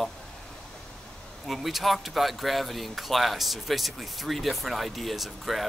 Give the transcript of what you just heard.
When we talked about gravity in class, there's basically three different ideas of gravity.